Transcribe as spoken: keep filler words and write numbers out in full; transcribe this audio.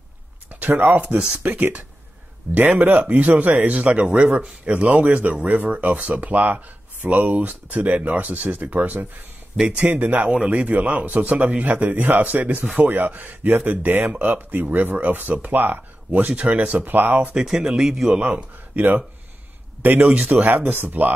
Turn off the spigot. Dam it up. You see what I'm saying? It's just like a river. As long as the river of supply flows to that narcissistic person, they tend to not want to leave you alone. So sometimes you have to, you know, I've said this before, y'all, you have to dam up the river of supply. Once you turn that supply off, they tend to leave you alone. You know, they know you still have the supply.